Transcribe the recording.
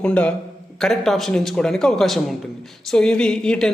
Correct option ఎంచుకోవడానికి అవకాశం ఉంటుంది. సో ఇవి ఈ 10.